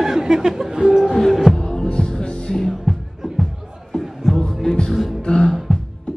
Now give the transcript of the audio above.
Alles gezien, nog niks gedaan.